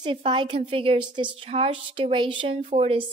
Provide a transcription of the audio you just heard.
Zify configures discharge duration for the